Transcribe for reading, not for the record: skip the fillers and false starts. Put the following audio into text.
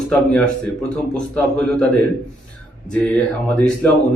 প্রস্তাব নিয়ে আসছে। প্রথম প্রস্তাব হলো তাদের যে আমাদের ইসলাম।